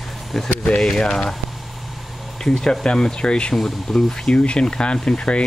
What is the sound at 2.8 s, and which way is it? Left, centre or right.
Speech, left.